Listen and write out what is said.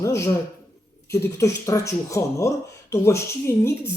Że kiedy ktoś tracił honor, to właściwie nikt